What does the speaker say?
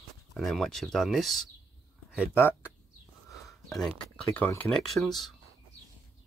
And then once you've done this, head back and then click on connections.